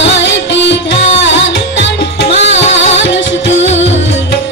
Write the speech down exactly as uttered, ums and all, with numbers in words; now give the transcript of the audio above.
বিধান তার মানুষ দূর।